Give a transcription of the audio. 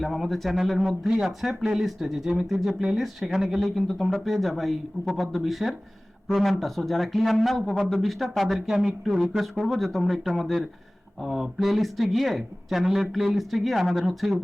আমাদের চ্যানেলের মধ্যেই আছে প্লেলিস্টে, যে জ্যামিতির যে প্লেলিস্ট, সেখানে গেলেই কিন্তু তোমরা পেয়ে যাবে এই উপপাদ্য 20-এর প্রমাণটা। সো যারা ক্লিয়ার না উপপাদ্য 20টা, তাদেরকে আমি একটু রিকোয়েস্ট করবো যে তোমরা একটু আমাদের প্লেলিস্টে গিয়ে, চ্যানেলের প্লেলিস্টে গিয়ে আমাদের হচ্ছে।